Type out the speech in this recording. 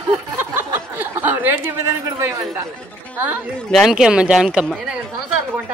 Rate చెప్పేదానికి కూడా భయం అంట. జానకి అమ్మ, జానకమ్మ. సంవత్సరాలు.